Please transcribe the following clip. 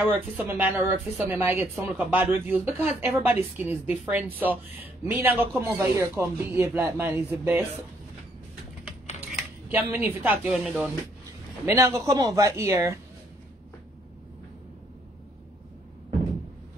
Work for some, it might not work for some, it might get some like bad reviews because everybody's skin is different. So me not gonna come over here come behave like mine is the best. Can me need to talk to you when me done. Me not gonna come over here.